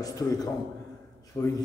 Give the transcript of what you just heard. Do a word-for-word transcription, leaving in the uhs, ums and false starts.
Z trójką swoich.